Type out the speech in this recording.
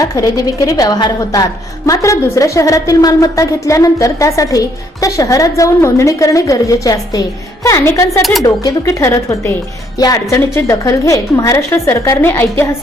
खरेदी विक्री व्यवहार होतात. मात्र दुसऱ्या शहरातील मालमत्ता घेतल्यानंतर त्यासाठी त्या शहरात जाऊन नोंदणी करणे गरजेचे असते. हे अनेकांसाठी डोकेदुखी ठरत होते. या अडचणीची दखल घेत महाराष्ट्र सरकारने ऐतिहासिक.